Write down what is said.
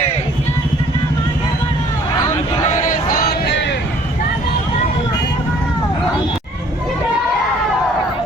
हम तुम्हारे साथ हैं.